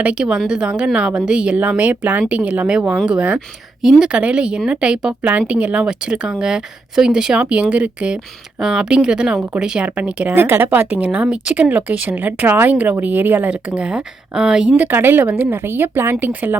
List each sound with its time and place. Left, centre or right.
0.0 s speech: centre
1.5 s speech: right
2.0 s speech: right
2.3 s speech: right
6.4 s speech: centre
7.3 s speech: right
9.8 s speech: right
10.3 s speech: right
10.8 s speech: right
13.5 s speech: right
14.9 s speech: right
15.2 s speech: right
16.2 s speech: right